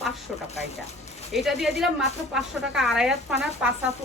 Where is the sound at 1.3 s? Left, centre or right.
Centre.